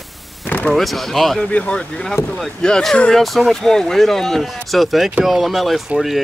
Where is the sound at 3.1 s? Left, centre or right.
Centre.